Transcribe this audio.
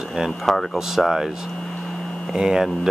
and particle size. And